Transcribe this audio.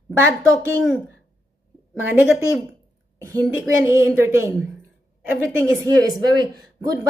Bad talking, mga negative, hindi ko yan i-entertain. Everything is here is very good.